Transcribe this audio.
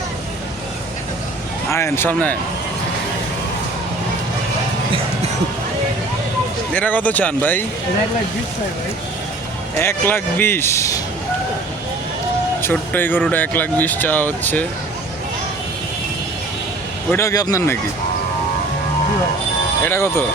আয়েন সামনে আয়েন। এটা কত চান ভাই? 1,20,000। ছোট্ট এই গরুটা 1,20,000 চাওয়া হচ্ছে। ওইটাও কি আপনার নাকি? এটা কত?